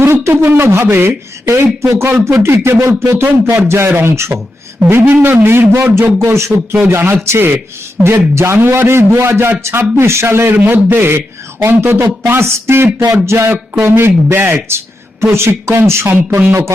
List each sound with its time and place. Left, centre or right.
0.0 s a man's voice: right
3.2 s speech: right
3.7 s a man's voice: right
4.9 s a man's voice: right
10.5 s speech: right
12.2 s a man's voice: right
13.5 s a man's voice: right